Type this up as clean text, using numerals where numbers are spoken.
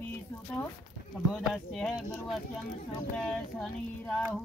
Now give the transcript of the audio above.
सुतो बुधस्य गुरुवस्यं शुक्र शनि राहु।